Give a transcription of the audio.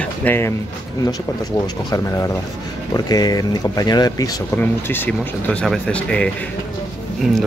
No sé cuántos huevos cogerme, la verdad, porque mi compañero de piso come muchísimos, entonces a veces.